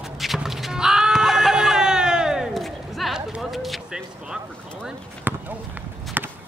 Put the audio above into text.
Was that at the buzzer? Same spot for Colin? Nope.